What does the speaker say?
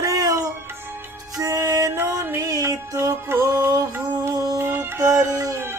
চেননি তো কভু তারে।